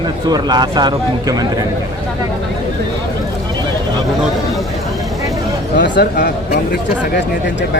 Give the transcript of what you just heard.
चोरला असा आरोप मुख्यमंत्र्यांनी केला. हा विनोद आहे. सर, काँग्रेसच्या सगळ्याच नेत्यांच्या.